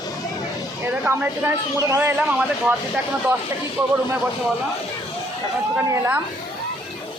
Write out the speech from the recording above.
এরকম আমরা একটুখানি সমুদ্র ধারে এলাম। আমাদের ঘর দিতে এখনো 10টা, কী করবো রুমে বসে বলো? এখন একটুখানি এলাম।